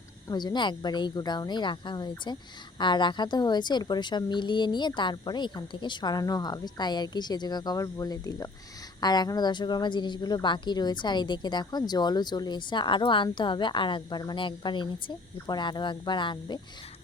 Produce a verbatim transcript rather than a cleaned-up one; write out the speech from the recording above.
ওই জন্য একবার এই গোডাউনেই রাখা হয়েছে। আর রাখা তো হয়েছে, এরপরে সব মিলিয়ে নিয়ে তারপরে এখান থেকে সরানো হবে, তাই আর কি সেজো কাকু আবার বলে দিল। আর এখনও দশকর্মা জিনিসগুলো বাকি রয়েছে। আর এই দেখে দেখো জলও চলে এসেছে, আরও আনতে হবে আর একবার, মানে একবার এনেছে এরপরে আরও একবার আনবে।